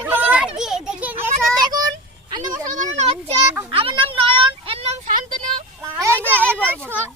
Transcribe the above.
দেখুন, আমাদের মশলা বানানো হচ্ছে। আমার নাম নয়ন, এর নাম শান্তনু, এই যে এর নাম।